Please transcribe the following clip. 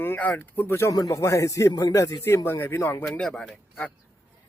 เอาคุณผู้ชมมันบอกว่าให้ซีมเบิ่งเด้อสิซีมเบิ่งให้พี่น้องเบิ่งเด้อบาดนี้อ่ะ